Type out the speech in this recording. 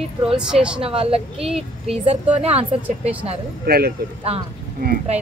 Trolls చేసిన వాళ్ళకి టీజర్తోనే answer చెప్పేసినారు. Trailer తోటి.